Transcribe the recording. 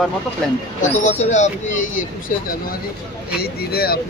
মতো প্ল্যান। গত বছরে আপনি এই 21শে জানুয়ারি এই দিনে আপনি।